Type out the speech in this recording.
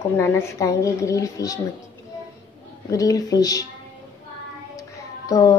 बनाना सिखाएंगे grill fish. तो।